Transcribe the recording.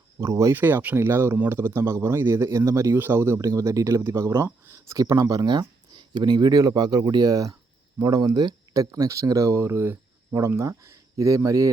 ஒரு wifi option இல்லாத ஒரு மோடத்தை பற்றி தான் பார்க்க போகிறோம். இது எந்த மாதிரி யூஸ் ஆகுது அப்படிங்கிறத டீட்டெயில் பற்றி பார்க்க போகிறோம். ஸ்கிப் பண்ணாமல் பாருங்கள். இப்போ நீங்கள் வீடியோவில் பார்க்கக்கூடிய மோடம் வந்து டெக் நெக்ஸ்ட்டுங்கிற ஒரு மோடம் தான். இதே மாதிரி.